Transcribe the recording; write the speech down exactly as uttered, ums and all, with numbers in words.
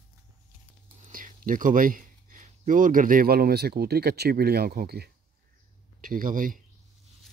देखो भाई, प्योर गुरुदेव वालों में से कबूतरी, कच्ची पीली आंखों की, ठीक है भाई।